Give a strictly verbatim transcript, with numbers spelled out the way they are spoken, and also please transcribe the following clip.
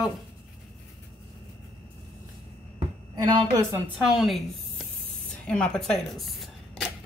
And I'm gonna put some Tony's in my potatoes.